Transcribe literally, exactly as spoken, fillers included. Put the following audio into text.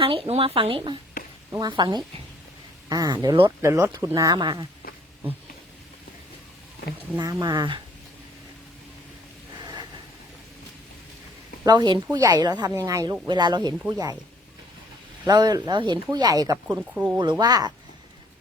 ทางนี้หนูมาฝั่งนี้มาหนูมาฝั่งนี้ อ่า เดี๋ยวรถเดี๋ยวรถทุนน้ามาอืม เดี๋ยวทุนน้ามา เราเห็นผู้ใหญ่เราทำยังไงลูกเวลาเราเห็นผู้ใหญ่ เราเราเห็นผู้ใหญ่กับคุณครูหรือว่า